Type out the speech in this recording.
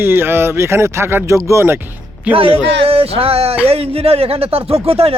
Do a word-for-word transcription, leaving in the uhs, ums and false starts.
আহ, এখানে থাকার যোগ্য নাকি, কি মনে করেন? এই ইঞ্জিনিয়ার এখানে তার যোগ্যতাই।